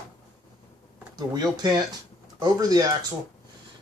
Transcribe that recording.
the wheel pant over the axle.